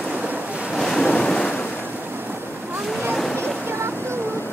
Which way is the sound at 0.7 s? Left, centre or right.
Centre.